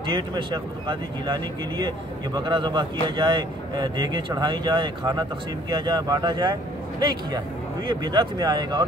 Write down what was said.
Date में शेख अब्दुल कादिर जिलानी के लिए ये बकरा ज़बह किया जाए, देगें चढ़ाई जाए, खाना तकसीम किया जाए, बांटा जाए, नहीं किया है। तो ये बिदअत में आएगा। और।